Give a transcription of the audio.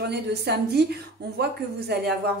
Journée de samedi, on voit que vous allez avoir